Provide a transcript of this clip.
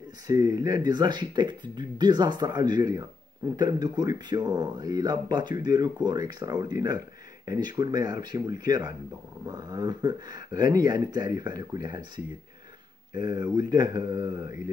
C'est l'un des architectes du désastre algérien. En termes de corruption, il a battu des records extraordinaires. يعني شكون ما يعرفش مول الكيران؟ Bon، غني عن التعريف على كل حال السيد. ولده.